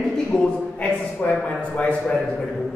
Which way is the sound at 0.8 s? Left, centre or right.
Left.